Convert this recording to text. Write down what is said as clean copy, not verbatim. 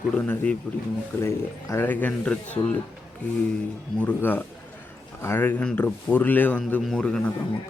கூட நிறைய பிடிக்கும் மக்களே. அழகென்ற சொல்லுக்கு முருகா, அழகென்ற பொருளே வந்து முருகனை தான் மக்களே.